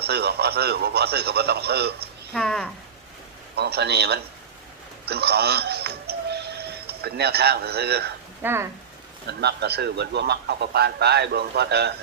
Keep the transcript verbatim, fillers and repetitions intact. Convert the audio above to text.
ซื้อก็พอซื้อบ่พอซื้อก็บ่ต้องซื้อ ค่ะ ของเสน่ห์มันเป็นของ เป็นแนวทางซื่อ จ้า ๆมันมักก็ซื้อบ่บ่มักเฮาก็ผ่านไปเบิ่งพอแต่